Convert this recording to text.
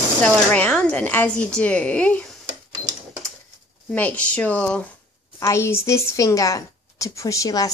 Sew around, and as you do, make sure I use this finger to push the